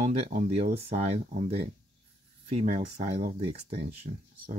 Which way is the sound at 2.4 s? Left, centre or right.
Right.